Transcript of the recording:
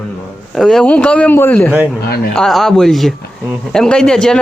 હવે હું કહું એમ બોલી દે. આ બોલ છે એમ કહી દે ચેનલ.